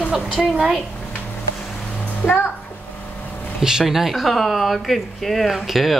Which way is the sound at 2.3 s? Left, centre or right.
Left.